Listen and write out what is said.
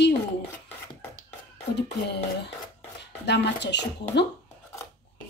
ودوك دامات تاع الشوكولا.